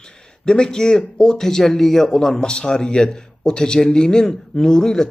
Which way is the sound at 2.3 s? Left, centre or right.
Left.